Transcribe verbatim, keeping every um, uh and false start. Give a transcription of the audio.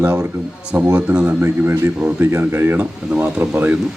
എല്ലാവർക്കും സമൂഹത്തിന് നന്മയ്ക്ക് വേണ്ടി പ്രവർത്തിക്കാൻ കഴിയണം എന്ന് മാത്രം പറയുന്നു.